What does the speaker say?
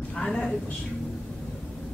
على البشرة.